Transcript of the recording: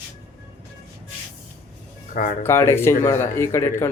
Card. Card exchange ಮಾಡ್ದ, ಈ ಕಡೆ ಇಟ್ಕೊಂಡು.